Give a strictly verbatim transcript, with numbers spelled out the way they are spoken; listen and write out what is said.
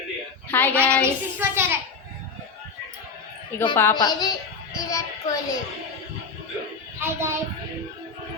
Hi guys. Vishwacharan. ఇగో పాప. Virat Kohli. Hi guys.